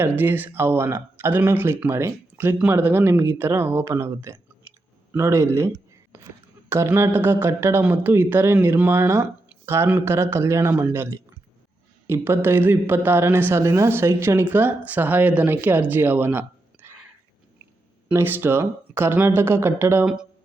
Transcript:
ಅರ್ಜಿ ಆಹ್ವಾನ, ಅದ್ರ ಮೇಲೆ ಕ್ಲಿಕ್ ಮಾಡಿ. ಕ್ಲಿಕ್ ಮಾಡಿದಾಗ ನಿಮ್ಗೆ ಈ ಥರ ಓಪನ್ ಆಗುತ್ತೆ. ನೋಡಿ, ಇಲ್ಲಿ ಕರ್ನಾಟಕ ಕಟ್ಟಡ ಮತ್ತು ಇತರೆ ನಿರ್ಮಾಣ ಕಾರ್ಮಿಕರ ಕಲ್ಯಾಣ ಮಂಡಳಿ 25-26ನೇ ಸಾಲಿನ ಶೈಕ್ಷಣಿಕ ಸಹಾಯಧನಕ್ಕೆ ಅರ್ಜಿ ಆಹ್ವಾನ. ನೆಕ್ಸ್ಟು ಕರ್ನಾಟಕ ಕಟ್ಟಡ.